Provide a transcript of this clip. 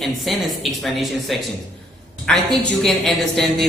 And sentence explanation sections. I think you can understand this.